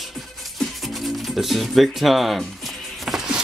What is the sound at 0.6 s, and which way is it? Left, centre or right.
Music, centre.